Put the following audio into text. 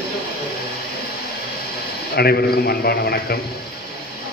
அனைவருக்கும் அன்பான வணக்கம்.